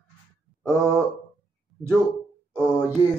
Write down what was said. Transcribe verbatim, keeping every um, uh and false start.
जो ये।